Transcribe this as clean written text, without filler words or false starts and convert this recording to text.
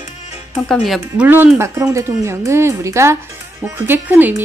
평가입니다. 물론 마크롱 대통령은 우리가 뭐 그게 큰 의미.